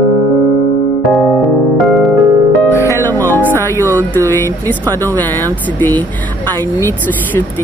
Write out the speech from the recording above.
Hello moms, how are you all doing? Please pardon where I am today. I need to shoot the